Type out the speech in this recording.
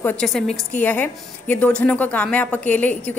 को अच्छे से मिक्स किया है। ये दो जनों का काम है, आप अकेले, क्योंकि।